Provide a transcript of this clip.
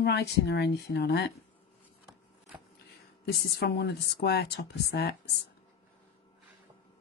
Writing or anything on it. This is from one of the square topper sets.